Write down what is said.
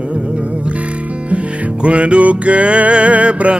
Quando quebra.